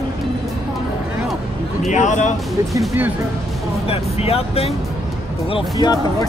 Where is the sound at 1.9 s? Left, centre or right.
Left.